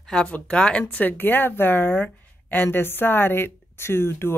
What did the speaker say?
Have gotten together and decided to do